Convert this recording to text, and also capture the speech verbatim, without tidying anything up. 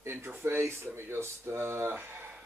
Interface. Let me just uh,